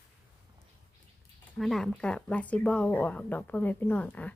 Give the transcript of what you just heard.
มาดามกะว่าสิบ่เอาออกดอกพ่อแม่พี่น้องอะ